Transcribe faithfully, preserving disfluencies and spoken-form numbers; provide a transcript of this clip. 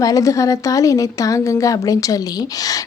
வலது கரத்தால் என்னை தாங்குங்க அப்படின்னு சொல்லி.